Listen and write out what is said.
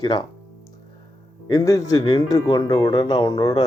எந்திரிச்சு நின்று கொண்டவுடன் அவனோட